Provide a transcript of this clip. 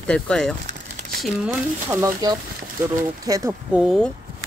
될 거예요. 신문 서너 겹 이렇게 덮고.